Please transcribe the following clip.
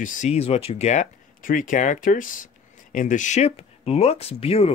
You see is what you get. Three characters, and the ship looks beautiful.